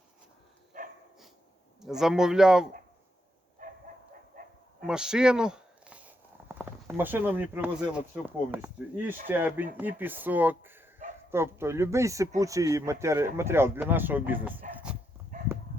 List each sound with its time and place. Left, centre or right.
1.8 s speech: centre
3.6 s dog: right
4.4 s bow-wow: right
4.9 s speech: centre
15.3 s dog: right